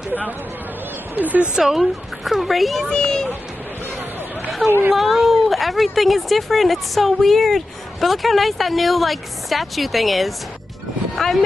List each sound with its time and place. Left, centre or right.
1.1 s speech: right
1.5 s speech: centre
2.9 s speech: centre
4.6 s a woman's voice: right
4.9 s speech: centre